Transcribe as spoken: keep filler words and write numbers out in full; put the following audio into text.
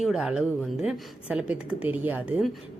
அளவு வந்து சில பேர்த்துக்கு தெரியாது.